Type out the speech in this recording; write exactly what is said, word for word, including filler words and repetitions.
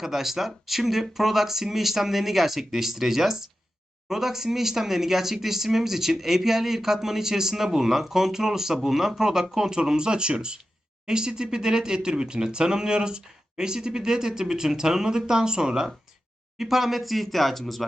Arkadaşlar, şimdi product silme işlemlerini gerçekleştireceğiz. Product silme işlemlerini gerçekleştirmemiz için A P I Layer katmanı içerisinde bulunan Controllers'ta bulunan product controller'ımızı açıyoruz. H T T P delete attribute'ünü tanımlıyoruz. H T T P delete attribute'ünü tanımladıktan sonra bir parametreye ihtiyacımız var.